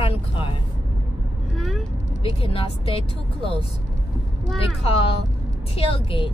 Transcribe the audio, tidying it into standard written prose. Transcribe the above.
Front car. Huh? We cannot stay too close. Why? They call tailgate.